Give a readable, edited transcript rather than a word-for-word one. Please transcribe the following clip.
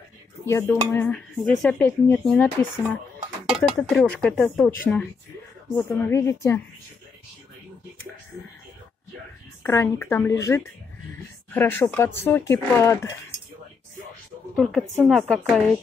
Я думаю, здесь опять нет, не написано. Вот эта трешка, это точно. Вот он, видите? Краник там лежит. Хорошо под соки, под... Только цена какая.